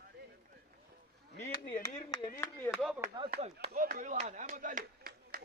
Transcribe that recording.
Mirnije, mirnije, mirnije, dobro, nastavi. Dobro, Ilane, ajmo dalje.